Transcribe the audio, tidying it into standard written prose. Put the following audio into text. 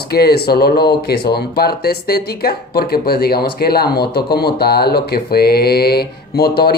Que solo lo que son parte estética, porque pues digamos que la moto como tal, lo que fue motor.